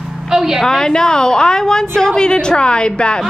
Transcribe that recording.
Oh yeah. I know. I want Sophie to try